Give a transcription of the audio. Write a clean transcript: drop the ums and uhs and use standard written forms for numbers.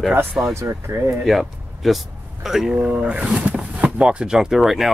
Press logs work great. Yeah, just cool. Box of junk there right now.